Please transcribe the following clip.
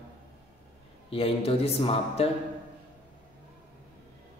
यहीं तो समाप्त।